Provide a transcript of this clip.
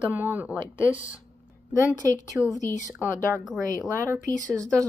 Them on like this. Then take two of these dark gray ladder pieces. Doesn't